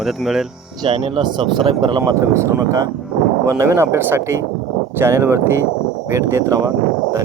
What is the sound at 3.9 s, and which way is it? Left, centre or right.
Speech, right.